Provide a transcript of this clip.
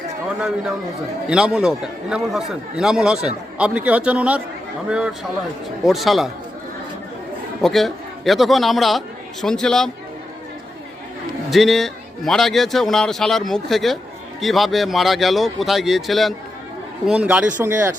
আমার নাম ইনামুল হোসেন। ইনামুল হক। ইনামুল হোসেন। ইনামুল হোসেন, আপনি কে হচ্ছেন ওনার? আমি ওর শালা হচ্ছে। ওর শালা। ওকে, এতক্ষণ আমরা শুনছিলাম যিনি মারা গিয়েছে ওনার শালার মুখ থেকে কিভাবে মারা গেল, কোথায় গিয়েছিলেন, কোন গাড়ির সঙ্গে।